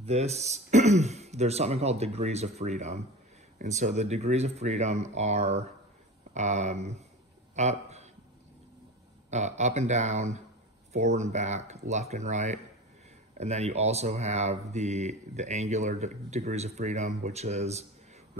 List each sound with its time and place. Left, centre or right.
0.0 s speech: right
7.5 s a sound: right
9.3 s speech: right